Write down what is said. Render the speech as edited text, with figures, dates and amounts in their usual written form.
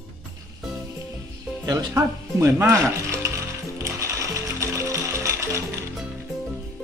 แต่รสชาติเหมือนมากอ่ะ